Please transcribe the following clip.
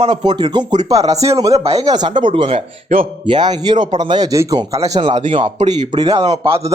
போட்டி இருக்கும். குறிப்பாக ரசிகர்கள் வந்து பயங்கர சண்டை போட்டுக்குவாங்க. யோ, என் ஹீரோ படம் தான் ஜெயிக்கும், கலெக்ஷனில் அதிகம், அப்படி இப்படின்னு அதை நம்ம பார்த்து.